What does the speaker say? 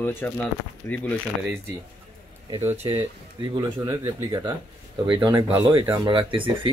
হচ্ছে আপনার রিভলিউশনের এইচডি, এটা হচ্ছে রিভলিউশনের রেপ্লিকাটা, তবে এটা অনেক ভালো। এটা আমরা রাখতেছি।